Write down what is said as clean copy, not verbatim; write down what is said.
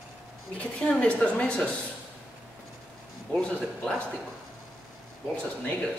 ¿Y qué tienen estas mesas? Bolsas de plástico, bolsas negras.